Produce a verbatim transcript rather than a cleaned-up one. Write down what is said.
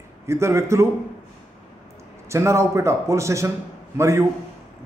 ఇద్దరు వ్యక్తులు Chennaraopet police station మరియు.